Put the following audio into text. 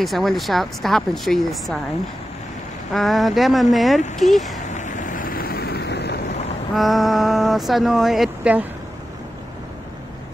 So I wanted to stop and show you this sign. Tämä merkki sanoo, että